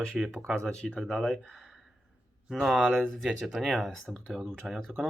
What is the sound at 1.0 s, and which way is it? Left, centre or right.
Speech, centre.